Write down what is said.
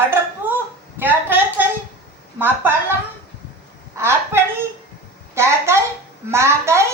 அடுப்பு, கேட்டை, மாப்பழம், ஆப்பிள், தேங்காய், மாங்காய்.